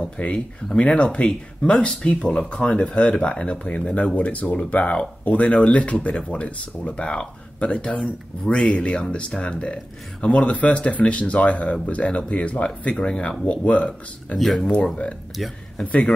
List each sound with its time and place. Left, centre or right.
0.0 s speech: left
14.4 s speech: centre
15.8 s speech: left